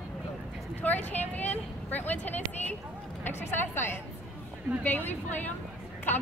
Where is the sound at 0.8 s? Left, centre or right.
Left.